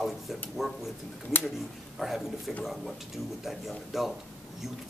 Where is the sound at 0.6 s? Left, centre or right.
Centre.